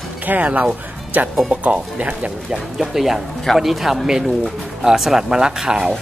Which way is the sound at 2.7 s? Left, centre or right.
Centre.